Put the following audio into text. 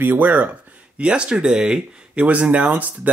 Be aware of. Yesterday, it was announced that